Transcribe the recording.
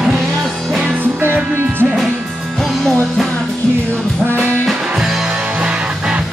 House dance Mary Jane, one more time to kill the pain.